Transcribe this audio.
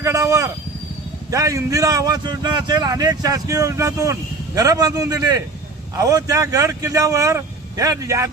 गडावर त्या इंदिरा आवास योजना असेल, अनेक शासकीय योजनातून घरं बांधून दिले. अहो, त्या गड किल्ल्यावर या.